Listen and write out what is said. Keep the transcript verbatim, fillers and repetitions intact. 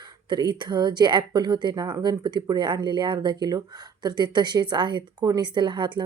तर इथं जे ॲपल होते ना गणपतीपुळे आणलेले अर्धा किलो, तर ते तसेच आहेत, कोणीच त्याला हात लाव.